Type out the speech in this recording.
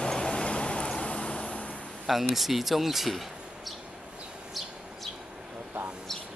鄧氏宗祠。鄧。